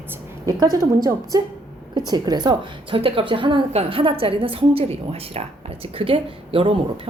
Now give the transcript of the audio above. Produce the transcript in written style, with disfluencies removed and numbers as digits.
얘까지도 문제 없지? 그치? 그래서 절대값이 하나짜리는 성질 이용하시라. 알았지? 그게 여러모로.